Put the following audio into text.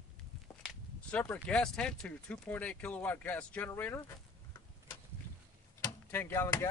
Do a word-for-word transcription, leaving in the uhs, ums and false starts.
Separate gas tank to your two point eight kilowatt gas generator. ten gallon gas.